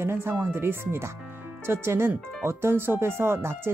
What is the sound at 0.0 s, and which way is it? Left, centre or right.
Speech, right.